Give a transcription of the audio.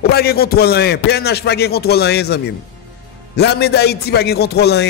Ou pa gen kontwòl anyen. PNH pa gen kontwòl anyen zanmi m. Lame Dayiti pa gen kontwòl anyen.